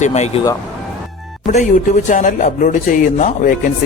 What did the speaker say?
അയക്കുക. നമ്മുടെ YouTube channel upload ചെയ്യുന്ന വേക്കൻസി.